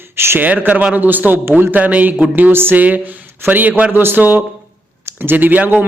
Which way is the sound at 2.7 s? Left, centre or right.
Right.